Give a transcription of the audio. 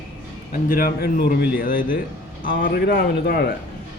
5 gram 800 milli, അതായത് 6 ഗ്രാമിന് താഴെ.